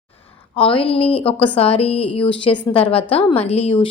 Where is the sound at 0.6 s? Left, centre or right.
Left.